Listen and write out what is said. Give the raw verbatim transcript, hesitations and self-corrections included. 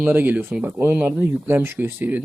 Oyunlara geliyorsunuz. Bak, oyunlarda yüklenmiş gösteriyor.